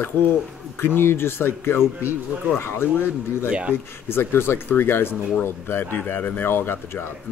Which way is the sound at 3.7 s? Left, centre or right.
Left.